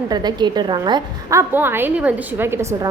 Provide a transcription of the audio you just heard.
கேட்டுடுறாங்க. அப்போது ஐலி வந்து சிவா கிட்ட சொல்கிறாங்க.